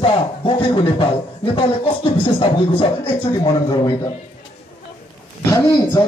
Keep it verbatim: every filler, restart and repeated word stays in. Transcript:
बोकेको नेपाल, नेपालले कस्तो विशेषता बोकेको छ एकचोटि मनन गरौँ है त। धनी।